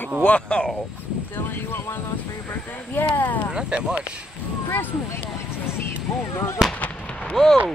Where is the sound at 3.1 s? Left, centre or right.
Left.